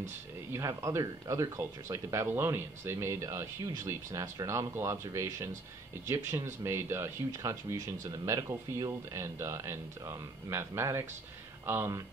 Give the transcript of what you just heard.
You have other cultures, like the Babylonians. They made huge leaps in astronomical observations. Egyptians made huge contributions in the medical field and mathematics.